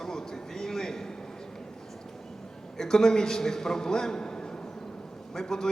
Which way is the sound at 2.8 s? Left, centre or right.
Centre.